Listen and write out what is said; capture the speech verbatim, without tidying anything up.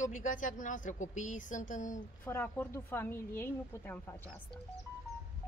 Obligația dumneavoastră, copiii sunt în... Fără acordul familiei nu puteam face asta.